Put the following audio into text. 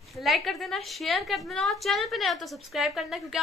Like कर देना, share कर देना और चैनल पर नए हो तो सब्सक्राइब करना, क्योंकि।